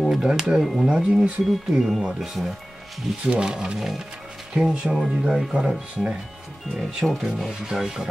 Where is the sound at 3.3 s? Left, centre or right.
Centre.